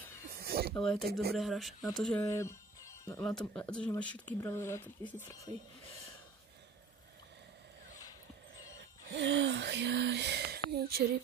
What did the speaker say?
Ale tak dobre hráš. Na to, že máš všetky brawlerov a 3000 trofejí. Ach, jaj, nič.